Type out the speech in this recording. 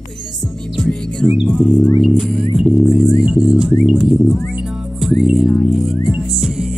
Please just let me breathe, get up off my dick. Crazy how they love you when you going up quick, and I hate that shit.